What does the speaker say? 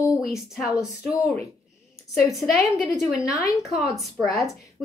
Always tell a story. So today I'm going to do a 9-card spread. We're